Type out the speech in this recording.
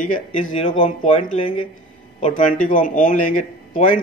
ठीक है, इस 0 को हम पॉइंट लेंगे और 20 को हम ओम लेंगे।